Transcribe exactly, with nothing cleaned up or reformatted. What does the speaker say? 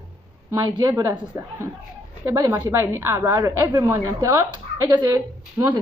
My dear brother and sister, tẹ́ bá lè máa ṣe báyìí ní àràárọ̀, every morning, I'm tell, oh, ẹ just say once.